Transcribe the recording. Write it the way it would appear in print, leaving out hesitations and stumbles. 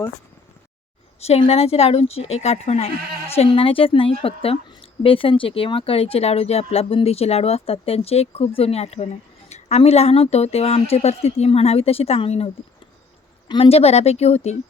शेंगदाण्याचे लाडूंची एक आठवण आहे. शेंगदाण्याचेच नाही, फक्त बेसनचे किंवा कळीचे लाडू, जे आपला बुंदीचे लाडू असतात, त्यांची एक खूप जुनी आठवण आहे. आम्ही लहान होतो तेव्हा आमची परिस्थिती म्हणावी तशी चांगली नव्हती, म्हणजे बऱ्यापैकी होती.